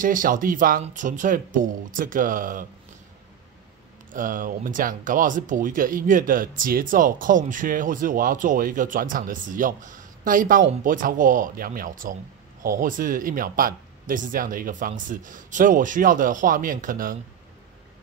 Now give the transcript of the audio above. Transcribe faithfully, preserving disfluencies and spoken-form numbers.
些小地方纯粹补这个，呃，我们讲搞不好是补一个音乐的节奏空缺，或是我要作为一个转场的使用。那一般我们不会超过两秒钟，哦，或是一秒半，类似这样的一个方式。所以我需要的画面可能。